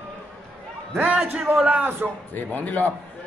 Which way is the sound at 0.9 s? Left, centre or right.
Right.